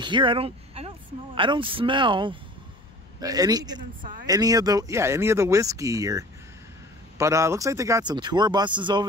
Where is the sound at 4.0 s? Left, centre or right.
Right.